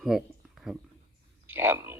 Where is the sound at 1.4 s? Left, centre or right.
Centre.